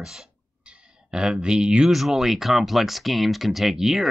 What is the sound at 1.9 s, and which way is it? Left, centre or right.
Speech, centre.